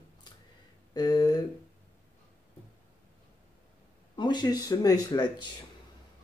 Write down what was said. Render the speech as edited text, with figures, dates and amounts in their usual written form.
Musisz myśleć.